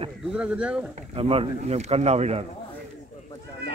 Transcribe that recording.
दूसरा गिर जाएगा। हमारे कंधा भी।